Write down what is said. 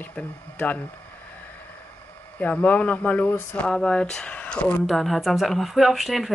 Ich bin done. Ja, morgen nochmal los zur Arbeit und dann halt Samstag nochmal früh aufstehen.